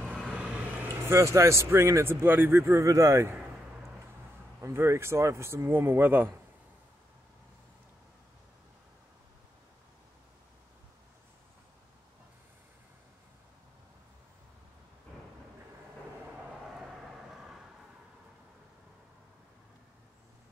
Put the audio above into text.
First day of spring and it's a bloody ripper of a day. I'm very excited for some warmer weather.